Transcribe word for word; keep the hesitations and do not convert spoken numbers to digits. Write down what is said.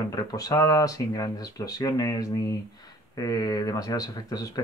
Reposada, sin grandes explosiones ni eh, demasiados efectos especiales.